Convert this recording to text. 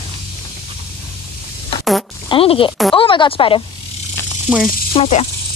I need to get, oh my god, spider. Where? Right there.